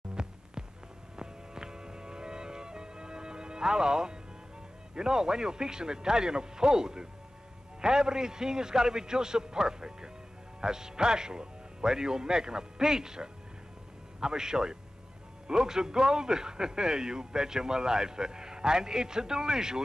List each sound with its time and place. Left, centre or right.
0.1 s music: right
4.9 s a man's voice: right